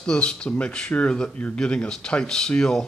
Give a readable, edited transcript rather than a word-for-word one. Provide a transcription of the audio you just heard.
This to make sure that you're getting a tight seal.